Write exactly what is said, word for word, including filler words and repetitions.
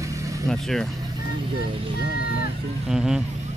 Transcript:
I'm not sure. Mm-hmm.